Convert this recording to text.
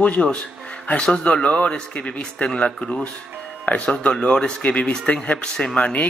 A esos dolores que viviste en la cruz, a esos dolores que viviste en Getsemaní.